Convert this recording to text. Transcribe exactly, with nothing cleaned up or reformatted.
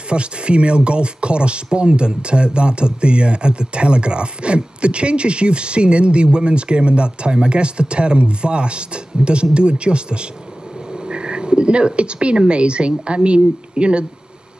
First female golf correspondent, uh, that at the, uh, at the Telegraph. Um, the changes you've seen in the women's game in that time, I guess the term vast doesn't do it justice. No, it's been amazing. I mean, you know,